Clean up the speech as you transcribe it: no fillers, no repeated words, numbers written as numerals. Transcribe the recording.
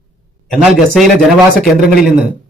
എന്നാൽ ഗസയിലെ ജനവാസ കേന്ദ്രങ്ങളിൽ നിന്ന്